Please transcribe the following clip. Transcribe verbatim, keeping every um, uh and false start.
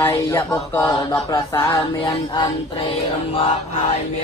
យបុគ្គលដ៏ប្រសើរមានឥន្ទ្រីរងាប់ហើយ។